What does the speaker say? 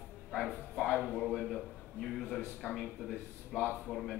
Kind of firewall when the new user is coming to this platform and